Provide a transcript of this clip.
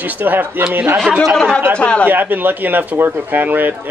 You still have. I mean, I've been lucky enough to work with Conrad.